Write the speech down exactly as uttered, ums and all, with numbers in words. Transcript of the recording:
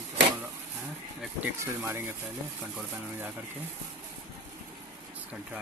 है, एक टेक्स्ट मारेंगे पहले कंट्रोल पैनल में जा कर के इसका।